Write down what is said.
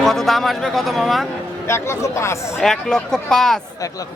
কত দাম আসবে কত মামা? 1 লক্ষ 5। 1 লক্ষ 5। 1 লক্ষ।